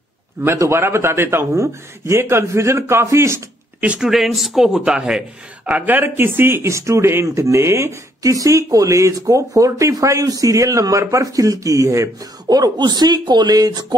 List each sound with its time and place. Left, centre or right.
0.6 s a man's voice: right
4.0 s speech: centre
5.7 s a man's voice: right
8.2 s speech: right